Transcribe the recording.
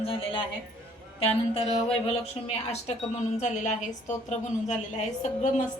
झालेलं आहे. त्यानंतर वैभवलक्ष्मी अष्टक म्हणून झालेलं आहे, स्तोत्र म्हणून झालेलं आहे, सगळं मस्त.